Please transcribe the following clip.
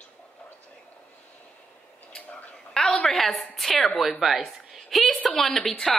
Oliver has terrible advice. He's the one to be taught.